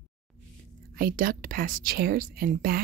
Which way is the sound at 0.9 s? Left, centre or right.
Right.